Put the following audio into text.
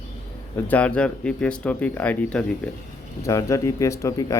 যার যার EPS topic আইডিটা দিবেন, যার যার ইপিএস টপিক।